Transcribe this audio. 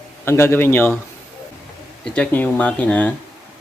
Ang gagawin nyo, i-check nyo yung makina.